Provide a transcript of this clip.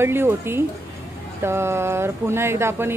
पडली होती, तर पुन्हा एकदा आपण.